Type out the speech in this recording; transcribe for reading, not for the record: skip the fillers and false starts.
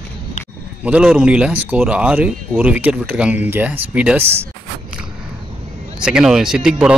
முதல் ஒரு முடிவில் ஸ்கோர் 6, ஒரு விக்கெட் விட்டுருக்காங்க இங்கே ஸ்பீடர்ஸ். செகண்ட் ஓவர் சித்திக் போட.